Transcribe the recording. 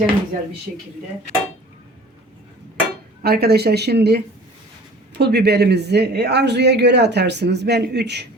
Güzel bir şekilde. Arkadaşlar, şimdi pul biberimizi arzuya göre atarsınız. Ben 3